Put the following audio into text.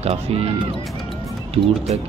काफ़ी दूर तक।